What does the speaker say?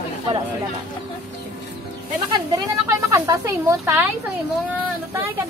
Wala sila ba? Tay, diri na lang kayo makanta sa imo, tay. Sa imo nga, ano, tay,